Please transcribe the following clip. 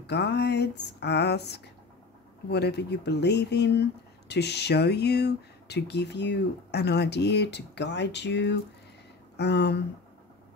Guides, ask whatever you believe in to show you, to give you an idea, to guide you.